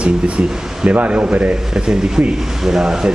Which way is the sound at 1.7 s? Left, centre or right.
Centre.